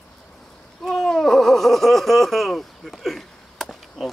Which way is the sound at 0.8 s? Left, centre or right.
Centre.